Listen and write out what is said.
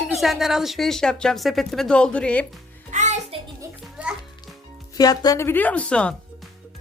Şimdi senden alışveriş yapacağım. Sepetimi doldurayım. Aa işte gideceksin. Fiyatlarını biliyor musun?